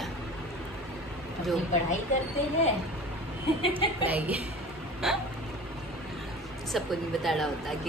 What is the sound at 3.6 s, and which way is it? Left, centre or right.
Chuckle, centre.